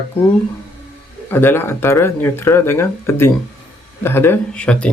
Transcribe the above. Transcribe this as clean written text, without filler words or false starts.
Berlaku adalah antara neutral dengan earthing. Dah ada shorting.